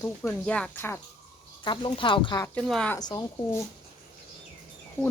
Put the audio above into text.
ทุกเพิ่นยากขาด กับรองเท้าขาดจนว่าสองคู่ คู่